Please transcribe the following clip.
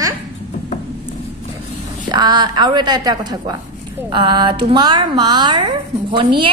আৰু এটা কথা কোৱা, তোমাৰ মাৰ ভনীয়েক।